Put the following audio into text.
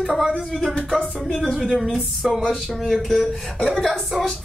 About this video, because to me this video means so much to me, okay? I love you guys so much.